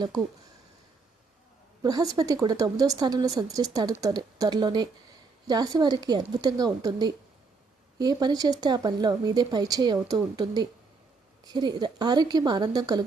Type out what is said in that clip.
బృహస్పతి కూడా 9వ స్థానంలో సంచరిస్తాడు త్వరలోనే. రాశి వారికి అద్భుతంగా ఉంటుంది. ఏ పని చేస్తే ఆ పనిలో మీదే పైచేయి అవుతూ ఉంటుంది. ఆరోగ్యం ఆనందం కలుగు.